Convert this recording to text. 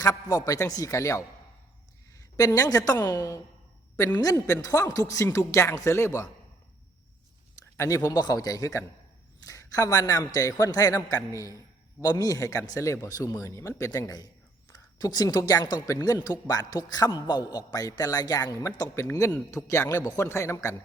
ครับ เว้าไปจั่งซี้ก็แล้ว เป็นหยังจะต้องเป็นเงินเป็นทองทุกสิ่งทุกอย่างเสียเลยบ่ อันนี้ผมบ่เข้าใจคือกัน คำว่าน้ำใจคนไทยนำกันนี่ บ่มีให้กันเสียเลยบ่ ซุมื้อนี้มันเป็นจั่งใด ทุกสิ่งทุกอย่างต้องเป็นเงิน ทุกบาททุกคำเว้าออกไปแต่ละอย่างนี่มันต้องเป็นเงินทุกอย่างเลยบ่ คนไทยนำกัน